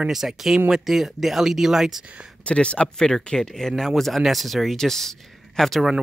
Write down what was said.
Harness that came with the LED lights to this upfitter kit, and that was unnecessary. You just have to run the